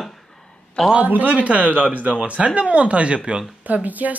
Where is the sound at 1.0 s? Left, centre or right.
Right.